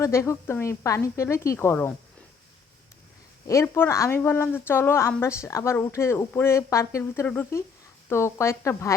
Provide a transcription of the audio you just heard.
দেখুক তুমি পানি পেলে কি করো। এরপর আমি বললাম যে চলো আমরা আবার উঠে উপরে পার্কের ভিতরে ঢুকি। তো কয়েকটা ভাই।